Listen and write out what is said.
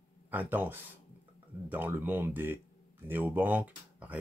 intense dans le monde des néobanques,